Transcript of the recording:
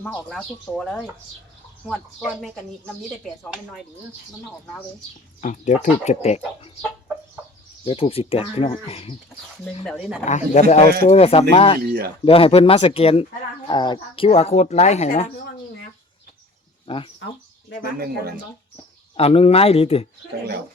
มาออกแล้วทุกตัวเลยงวดก้อนแม่กันนี้น้ำนี้ได้82มันน้อยหรือมันมาออกแล้วเลย อ่ะเดี๋ยวธูปจะแตก เดี๋ยวธูปสิแตกพี่น้อง หนึ่งเดี๋ยวนี้นะ อ่ะเดี๋ยวไปเอาโทรศัพท์มา เดี๋ยวให้เพิ่นมาสแกนQR code ไลน์ให้เนาะ อ่ะ เอาได้บ้าง หนึ่งหมดแล้ว เอาหนึ่งไม้ดีติ จังแล้ว